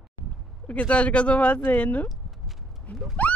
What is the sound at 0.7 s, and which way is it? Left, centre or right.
Speech, left.